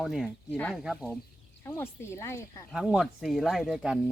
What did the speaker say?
เนี่ยกี่ไร่ครับผม ทั้งหมด 4 ไร่ค่ะ ทั้งหมด 4 ไร่ด้วยกัน